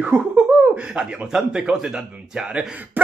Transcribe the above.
Abbiamo tante cose da annunciare.